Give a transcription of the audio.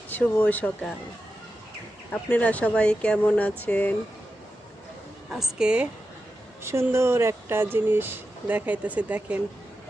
শুভ সকাল। আপনারা সবাই কেমন আছেন? আজকে সুন্দর একটা জিনিস দেখাইতেছে, দেখেন।